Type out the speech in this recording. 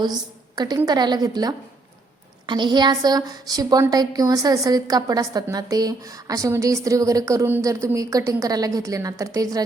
Cutting करायला घेतलं. आणि हे असं शिफॉन टाईप किंवा सळसळीत कापड असतात ना, ते असे म्हणजे इस्त्री वगैरे करून जर तुम्ही कटिंग करायला घेतले ना, तर ते जरा.